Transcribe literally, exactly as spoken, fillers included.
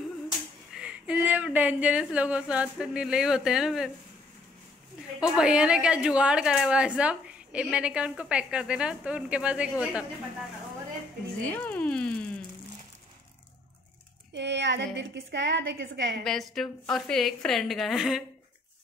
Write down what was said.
इसलिए डेंजरस लोगों के साथ तो नीले ही होते हैं ना फिर। वो भैया ने क्या जुगाड़ करा भाई साहब, एक मैंने कहा उनको पैक कर देना, तो उनके पास एक वो था। ये आधा दिल किसका है, आधा किसका है? बेस्ट, और फिर एक फ्रेंड का है।